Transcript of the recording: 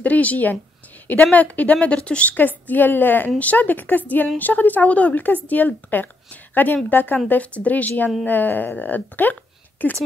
تدريجيا. إذا ما درتوش كاس ديال النشا، داك الكاس ديال النشا غادي تعوضوه بالكاس ديال الدقيق. غادي نبدا كنضيف تدريجيا الدقيق.